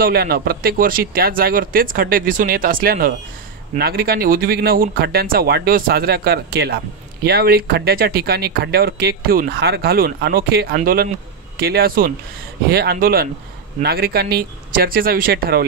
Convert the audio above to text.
बुजवल्यानं प्रत्येक वर्षी त्याच जागेवर तेच खड्डे दिसून येत असल्यानं नागरिकांनी उद्विग्न होऊन खड्ड्यांचा वाढदिवस साजरा केला. यावेळी खड्ड्याच्या ठिकाणी खड्ड्यावर केक ठेवून हार घालून अनोखे आंदोलन केले असून हे आंदोलन नागरिकांनी चर्चेचा विषय ठरवले.